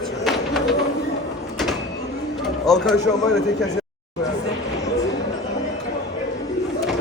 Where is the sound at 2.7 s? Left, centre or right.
Centre.